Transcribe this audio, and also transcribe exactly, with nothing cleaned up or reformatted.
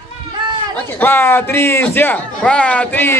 Patricia, Patricia.